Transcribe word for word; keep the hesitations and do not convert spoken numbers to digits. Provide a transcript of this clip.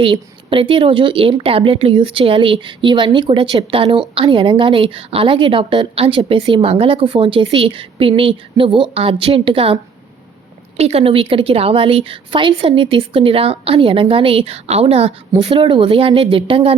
ప్రతిరోజు ఏం ట్యాబ్లెట్లు యూస్ చేయాలి, ఇవన్నీ కూడా చెప్తాను అని అనగానే అలాగే డాక్టర్ అని చెప్పేసి మంగళకు ఫోన్ చేసి, పిన్ని నువ్వు అర్జెంటుగా ఇక నువ్వు ఇక్కడికి రావాలి, ఫైల్స్ అన్నీ తీసుకునిరా అని అనగానే, అవునా ముసలోడు ఉదయాన్నే దిట్టంగా.